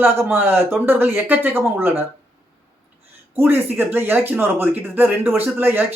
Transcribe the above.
தொண்டர்கள் எக்கச்சக்கமாக உள்ளனர். கூடிய சீக்கிரத்தில் எலெக்ஷன் வரப்போகுது. கிட்டத்தட்ட 2 வருஷத்துல எலெக்ஷன்.